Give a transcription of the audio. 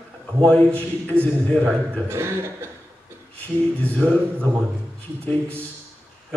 While she is in her iddah, she deserves the money. She takes her.